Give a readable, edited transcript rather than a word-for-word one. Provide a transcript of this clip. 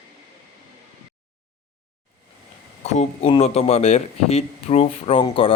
খুব উন্নত মানের হিট প্রুফ রং করা।